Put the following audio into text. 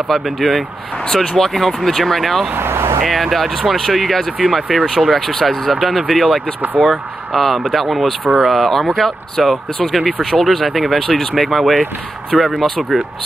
I've been doing. So just walking home from the gym right now, and I just want to show you guys a few of my favorite shoulder exercises. I've done a video like this before, but that one was for arm workout. So this one's going to be for shoulders, and I think eventually just make my way through every muscle group.